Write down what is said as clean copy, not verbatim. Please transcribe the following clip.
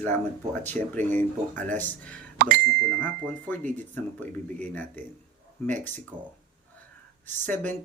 Salamat po at syempre ngayon pong alas 2 na po ng hapon, 4 digits naman po ibibigay natin. Mexico. 7.